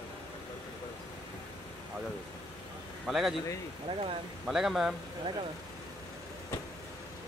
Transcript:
आ जाओ। Malaika ji. Malaika ma'am. Malaika ma'am. Malaika ma'am.